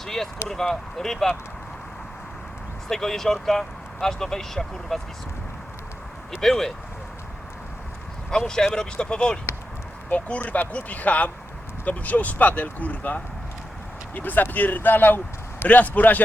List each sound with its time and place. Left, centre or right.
0.0 s a sound: centre
0.4 s speech: centre
2.9 s speech: centre
6.4 s speech: centre
8.3 s speech: centre
10.1 s speech: left